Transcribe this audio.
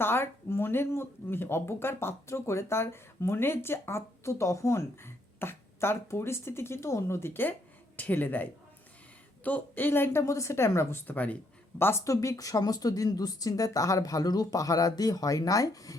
তার মনের অবজ্ঞার পাত্র করে তার মনের যে আত্মদহন, তার পরিস্থিতি কিন্তু অন্যদিকে ঠেলে দেয়। তো এই লাইনটার মধ্যে সেটা আমরা বুঝতে পারি। বাস্তবিক সমস্ত দিন দুশ্চিন্তায় তাহার ভালো রূপ পাহারাদি হয় নাই।